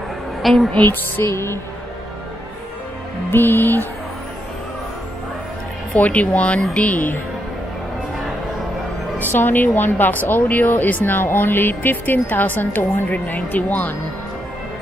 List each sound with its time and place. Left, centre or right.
0.4 s a woman's voice: centre
0.8 s music: left
3.3 s speech: left
5.9 s speech: left
9.2 s speech: left